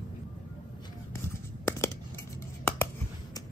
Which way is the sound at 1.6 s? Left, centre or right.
Centre.